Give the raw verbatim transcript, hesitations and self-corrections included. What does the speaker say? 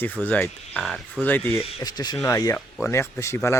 ফুজাইত আর ফুজাইতে স্টেশনে আইয়া অনেক বেশি ভালো।